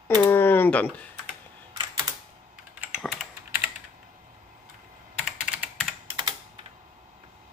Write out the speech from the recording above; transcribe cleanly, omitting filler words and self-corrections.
And done.